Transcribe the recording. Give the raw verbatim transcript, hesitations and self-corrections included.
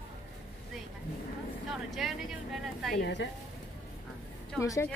Gì mà? Chọn ở trên đấy chứ, đây là giày. Cái này sẽ. Chọn.